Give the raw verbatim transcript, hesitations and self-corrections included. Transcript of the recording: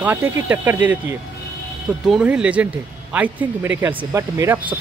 कांटे की टक्कर दे देती है। तो दोनों ही लेजेंड है I think मेरे ख्याल से। बट मेरा।